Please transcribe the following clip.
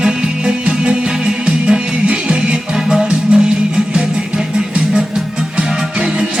어머니.